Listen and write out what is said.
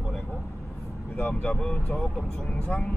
보내고, 그 다음 잡은 조금 중상.